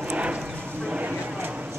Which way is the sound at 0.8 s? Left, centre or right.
Right.